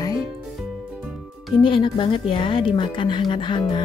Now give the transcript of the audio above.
Ini enak banget ya dimakan hangat-hangat.